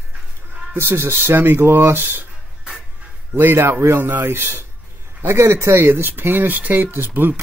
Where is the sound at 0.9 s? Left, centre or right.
Right.